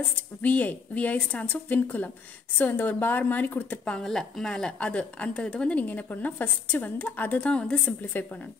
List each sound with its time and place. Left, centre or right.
0.4 s a woman's voice: centre
3.8 s a woman's voice: centre